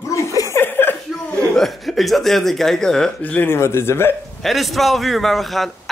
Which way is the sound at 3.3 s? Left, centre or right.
Left.